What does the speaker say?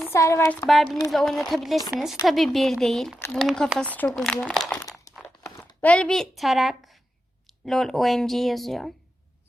Vesaire varsa Barbie'nizle oynatabilirsiniz. Tabi bir değil. Bunun kafası çok uzun. Böyle bir tarak. LOL OMG yazıyor.